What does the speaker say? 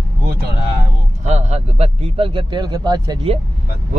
वो चौराहा है वो। हाँ हाँ, तो बस पीपल के पेड़ के पास चलिए।